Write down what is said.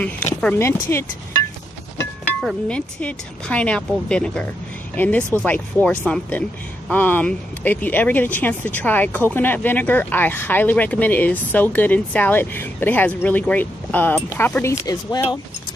Fermented pineapple vinegar. And this was like 4 something. If you ever get a chance to try coconut vinegar, I highly recommend it. It is so good in salad, but it has really great properties as well.